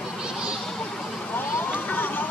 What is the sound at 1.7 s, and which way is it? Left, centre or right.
Vehicle, left.